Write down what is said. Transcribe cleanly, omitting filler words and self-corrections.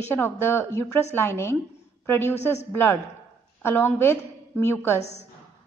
Of the uterus lining produces blood along with mucus.